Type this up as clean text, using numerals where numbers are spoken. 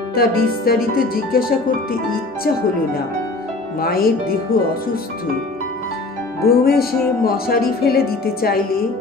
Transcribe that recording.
তা বিস্তারিত জিজ্ঞাসা করতে ইচ্ছা হলো না। মায়ের দেহ অসুস্থ। বউ এসে মশারি ফেলে দিতে চাইলে।